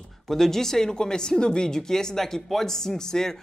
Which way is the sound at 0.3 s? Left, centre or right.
Centre.